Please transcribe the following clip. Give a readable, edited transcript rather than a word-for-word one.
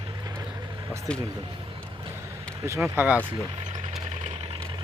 অস্থির কিন্তু। এই সময় ফাঁকা আসলো।